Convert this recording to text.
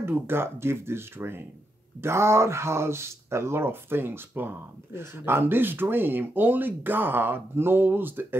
Do God give this dream? God has a lot of things planned. Yes, he does. And this dream, only God knows the